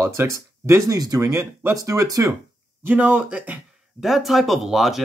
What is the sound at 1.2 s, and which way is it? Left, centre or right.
Speech, right.